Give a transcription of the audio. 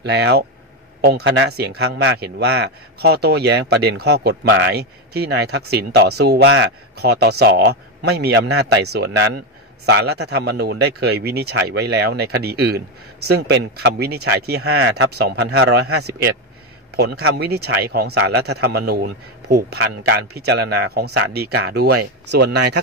แล้ว องค์คณะเสียงข้างมากเห็นว่าข้อโต้แย้งประเด็นข้อกฎหมายที่นายทักษิณต่อสู้ว่าคตส.ไม่มีอำนาจไต่สวนนั้นศาลรัฐธรรมนูญได้เคยวินิจฉัยไว้แล้วในคดีอื่นซึ่งเป็นคำวินิจฉัยที่ 5/2551 ผลคำวินิจฉัยของศาลรัฐธรรมนูญผูกพันการพิจารณาของศาลฎีกาด้วยส่วนนายทัก